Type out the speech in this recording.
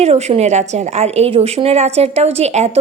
রসুনের আচার। আর এই রসুনের আচারটাও যে এত